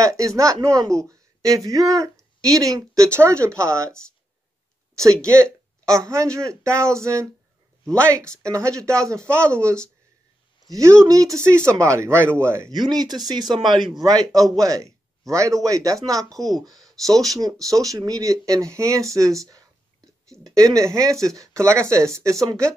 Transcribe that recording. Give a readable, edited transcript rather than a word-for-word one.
That is not normal. If you're eating detergent pods to get 100,000 likes and 100,000 followers, you need to see somebody right away. You need to see somebody right away. Right away. That's not cool. Social media enhances, because like I said, it's some good